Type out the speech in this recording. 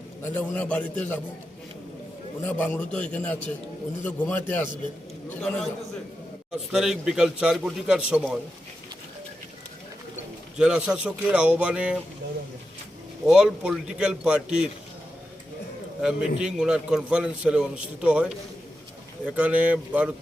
নাহলে ওনার বাড়িতে যাব, ওনার বাংলো তো এখানে আছে, উনি তো ঘুমাতে আসবে, সেখানে যাব। 5 তারিখ বিকাল 4 ঘটিকার সময় জেলা শাসকের আহ্বানে অল পলিটিক্যাল পার্টির মিটিং ওনার কনফারেন্স হলে অনুষ্ঠিত হয়। এখানে ভারত।